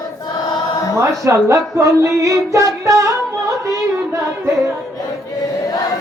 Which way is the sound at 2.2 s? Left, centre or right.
Right.